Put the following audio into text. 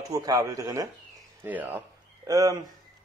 Armaturkabel drin. Ja.